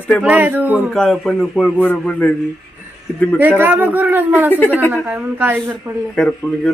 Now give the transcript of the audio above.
ते माणूस कोण काळ पडलं, कोण गोरं पडलंय ते. तुम्ही हे काम करूनच मला सुधारणा काय म्हणून काळी जर पडले. करपून गेलो.